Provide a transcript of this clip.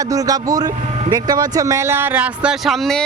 দুর্গাপুর। দেখতে পাচ্ছ মেলা রাস্তার সামনে।